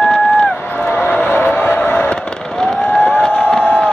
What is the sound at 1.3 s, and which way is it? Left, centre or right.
Music, left.